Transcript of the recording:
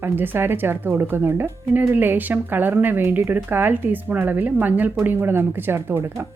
പഞ്ചസാര ചേർത്ത് കൊടുക്കുന്നുണ്ട്. പിന്നെ ഒരു ലേശം കളറിന് വേണ്ടിയിട്ടൊരു 1/4 ടീസ്പൂൺ അളവിൽ മഞ്ഞൾപ്പൊടിയും കൂടെ നമുക്ക് ചേർത്ത് കൊടുക്കാം.